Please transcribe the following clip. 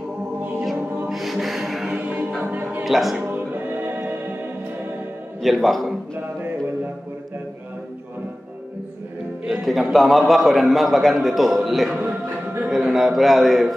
Clásico. Y el bajo. El que cantaba más bajo era el más bacán de todos, lejos. Era una prueba de